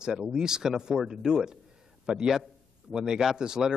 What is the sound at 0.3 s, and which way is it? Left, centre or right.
A man's voice, centre.